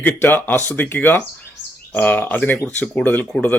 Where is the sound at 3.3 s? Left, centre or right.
Centre.